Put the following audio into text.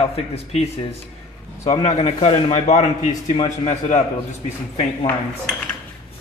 How thick this piece is. So I'm not going to cut into my bottom piece too much and mess it up. It'll just be some faint lines.